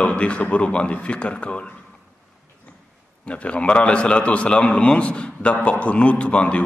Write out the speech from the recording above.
او دې خبرو باندې فکر کول. نو پیغمبر علیه الصلاة والسلام لمونځ دا په قنوت باندې.